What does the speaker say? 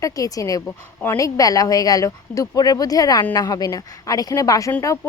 কেচে নেব। অনেক বেলা হয়ে গেল, দুপুরের বোধহয় রান্না হবে না। আর এখানে বাসনটাও।